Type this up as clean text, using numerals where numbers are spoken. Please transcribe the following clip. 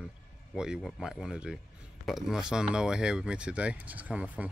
What you might want to do. But my son Noah here with me today, just coming from